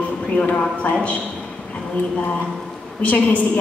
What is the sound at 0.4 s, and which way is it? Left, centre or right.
Speech, left.